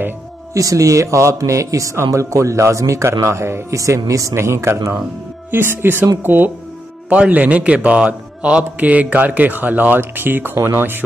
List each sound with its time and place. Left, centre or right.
0.6 s a man's voice: right
3.7 s a man's voice: right
4.4 s speech: right
7.1 s a man's voice: right